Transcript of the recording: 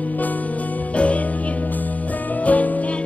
With you,